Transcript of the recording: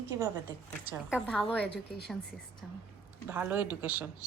কিভাবে দেখতে চাও? একটা ভালো এডুকেশন সিস্টেম। ভালো এডুকেশন।